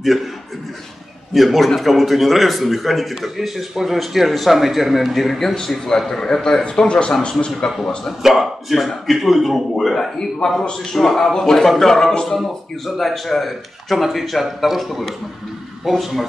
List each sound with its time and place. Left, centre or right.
1.3 s a man's voice: centre
8.2 s speech: centre
9.9 s a man's voice: centre